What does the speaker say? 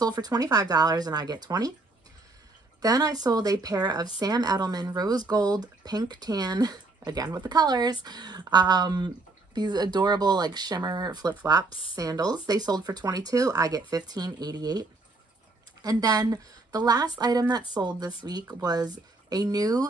Sold for $25 and I get 20. Then I sold a pair of Sam Edelman rose gold pink tan, again with the colors, these adorable like shimmer flip-flops sandals. They sold for $22. I get $15.88. And then the last item that sold this week was a new